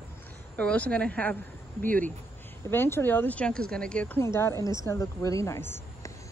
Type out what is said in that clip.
But we're also gonna have beauty. Eventually, all this junk is gonna get cleaned out and it's gonna look really nice.